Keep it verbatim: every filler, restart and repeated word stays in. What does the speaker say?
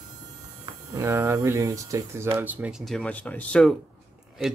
Uh, I really need to take this out, it's making too much noise. So it